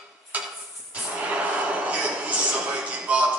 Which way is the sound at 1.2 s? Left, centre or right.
Centre.